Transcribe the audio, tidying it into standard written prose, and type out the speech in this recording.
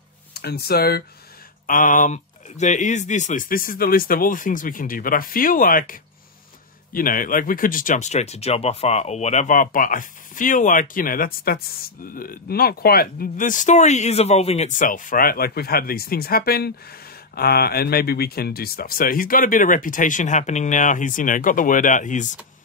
And so there is this list. This is the list of all the things we can do. But I feel like, you know, like we could just jump straight to job offer or whatever. But I feel like, you know, that's not quite... The story is evolving itself, right? Like we've had these things happen, and maybe we can do stuff. So he's got a bit of reputation happening now. He's, you know, got the word out. He's